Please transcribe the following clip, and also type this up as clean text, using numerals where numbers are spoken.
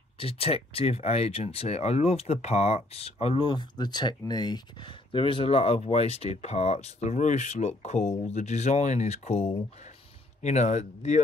Detective Agency. I love the parts. I love the technique. There is a lot of wasted parts. The roofs look cool. The design is cool. You know, the